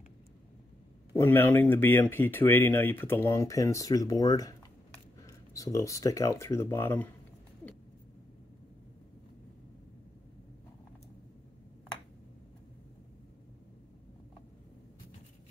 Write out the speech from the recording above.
When mounting the BMP280, now you put the long pins through the board so they'll stick out through the bottom.